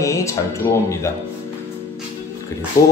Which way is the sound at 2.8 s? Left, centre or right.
Left.